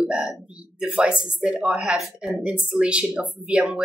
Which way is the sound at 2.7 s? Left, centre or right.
Centre.